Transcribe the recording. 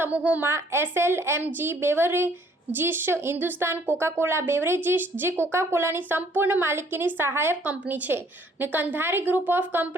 સમૂહોમાં એસએલએમજી beverages, Hindustan Coca Cola beverages, જે Coca કોલાની સંપૂર્ણ માલિકીની સહાયક કંપની છે, ને કંધારી group of company.